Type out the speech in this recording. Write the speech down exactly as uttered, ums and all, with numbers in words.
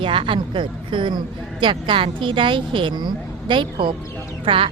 ยะอันเกิดขึ้น จากการที่ได้เห็นได้พบพระ